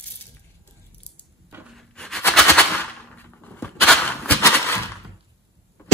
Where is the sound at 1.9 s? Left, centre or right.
Centre.